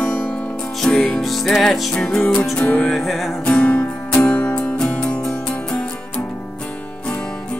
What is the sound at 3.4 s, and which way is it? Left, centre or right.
Music, left.